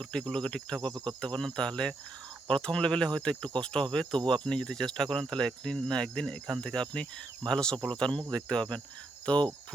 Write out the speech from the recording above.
ত্রুটিগুলোকে ঠিকঠাকভাবে করতে পারেন, তাহলে প্রথম লেভেলে হয়তো একটু কষ্ট হবে, তবু আপনি যদি চেষ্টা করেন তাহলে একদিন না একদিন এখান থেকে আপনি ভালো সফলতার মুখ দেখতে পাবেন। তো।